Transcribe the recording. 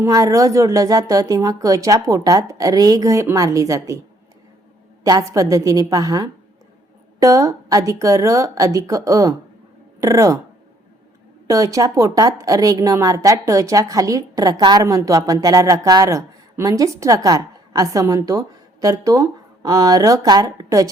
जेव्हा र जोडलं जातं तेव्हा कच्या पोटात रेघ मारली जाते. त्याच पद्धतीने पहा, ट अधिक र अधिक अ, ट्र. टच्या पोटात रेघ न मारता टच्या खाली ट्रकार म्हणतो आपण त्याला, रकार म्हणजेच ट्रकार असं म्हणतो. तर तो रकार टच्या.